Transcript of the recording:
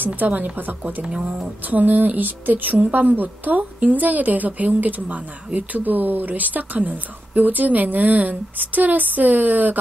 진짜 많이 받았거든요. 저는 20대 중반부터 인생에 대해서 배운 게 좀 많아요. 유튜브를 시작하면서. 요즘에는 스트레스가